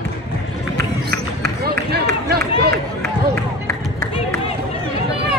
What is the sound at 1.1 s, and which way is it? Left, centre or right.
Run, right.